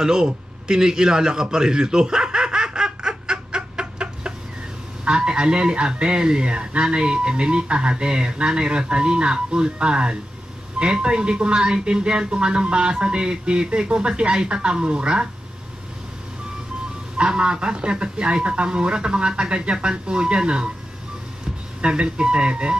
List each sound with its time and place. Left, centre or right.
0.0 s a sound: centre
5.0 s a man's voice: right
17.2 s a man's voice: right
21.8 s a man's voice: right